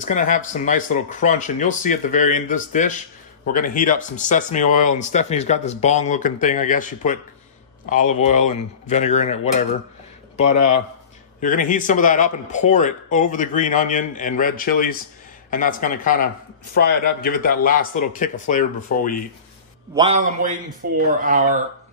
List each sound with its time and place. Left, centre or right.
0.0 s speech: left
10.5 s speech: left
11.4 s speech: left
19.9 s a man's voice: centre